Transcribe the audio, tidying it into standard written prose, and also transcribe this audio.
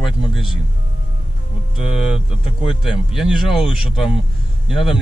Магазин. Вот такой темп. Я не жалуюсь, что там не надо.